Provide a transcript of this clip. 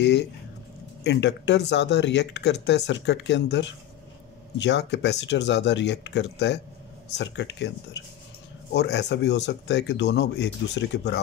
Inductor ज़्यादा react करता है सर्किट के अंदर या कैपेसिटर ज़्यादा रिएक्ट करता है सर्किट के अंदर, और ऐसा भी हो सकता है कि दोनों एक दूसरे के बराबर।